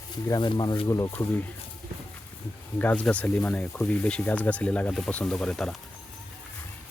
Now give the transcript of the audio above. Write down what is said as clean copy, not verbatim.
গ্রামের মানুষগুলো খুবই গাছগাছালি, মানে খুবই বেশি গাছগাছালি লাগাতে পছন্দ করে তারা।